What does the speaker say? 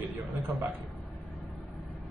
Video and then come back here.